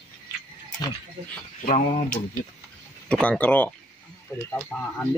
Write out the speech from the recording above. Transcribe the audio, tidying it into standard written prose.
Kurang ngomong. Tukang kerok.